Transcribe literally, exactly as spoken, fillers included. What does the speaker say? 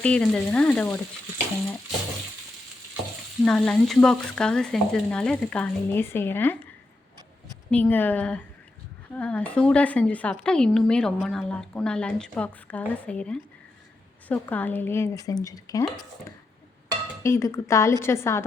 இருந்ததுன்னா அதை உடச்சி விட்டுருங்க. நான் லன்ச் பாக்ஸ்க்காக செஞ்சதுனால அதை காலையிலே செய்கிறேன். நீங்கள் சூடாக செஞ்சு சாப்பிட்டா இன்னுமே ரொம்ப நல்லாயிருக்கும். நான் லன்ச் பாக்ஸ்க்காக செய்கிறேன். ஸோ காலையிலேயே இதை செஞ்சுருக்கேன். இதுக்கு தாளித்த சாதம்.